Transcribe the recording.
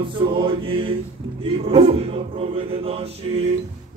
Сьогодні і прости нам провини наші.